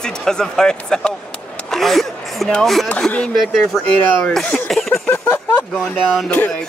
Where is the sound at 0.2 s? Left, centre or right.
Centre.